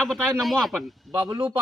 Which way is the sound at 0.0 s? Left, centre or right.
Centre.